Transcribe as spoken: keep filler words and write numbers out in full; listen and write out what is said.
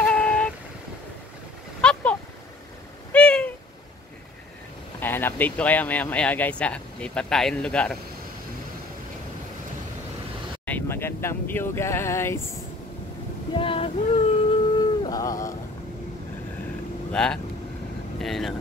Apo! Ayan, update ko kayo maya maya guys ha. Lipat tayo ng lugar. Ay, magandang view guys. Yahoo! Oh. Diba? Ayan o.